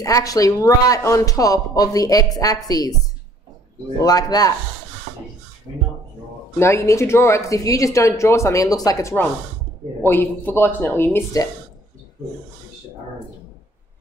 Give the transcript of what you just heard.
Actually right on top of the x-axis, like that. No, you need to draw it, because if you just don't draw something, it looks like it's wrong. Yeah. Or you've forgotten it, or you missed it. Just put extra arrows on it.